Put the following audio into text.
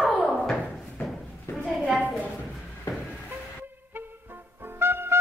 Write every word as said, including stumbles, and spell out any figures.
Muchas gracias.